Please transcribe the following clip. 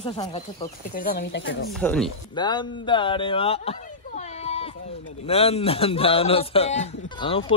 さんがちょっと送ってくれたの見たけど。サウニ。なんだあれは。なんなんだあのさ、あの。